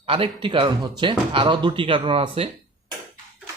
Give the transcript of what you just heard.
আরেকটি কারণ হচ্ছে, আরও দুটি কারণ আছে।